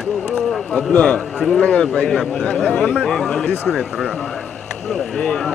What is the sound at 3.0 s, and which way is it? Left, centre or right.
A man's voice, centre.